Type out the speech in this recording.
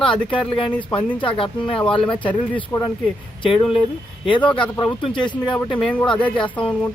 అధికారులు కానీ స్పందించి ఆ ఘటన వాళ్ళ మీద చర్యలు తీసుకోవడానికి చేయడం లేదు. ఏదో గత ప్రభుత్వం చేసింది కాబట్టి మేము కూడా అదే చేస్తాం అనుకుంటున్నాం.